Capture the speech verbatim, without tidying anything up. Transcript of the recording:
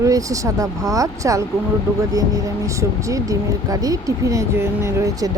রয়েছে সাদা ভাত, চাল কুমড়ো ডোগা দিয়ে নিরামিষ সবজি, ডিমের কারি, টিফিনের জন্য রয়েছে।